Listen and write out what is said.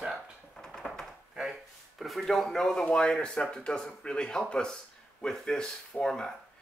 Okay? But if we don't know the y-intercept, it doesn't really help us with this format.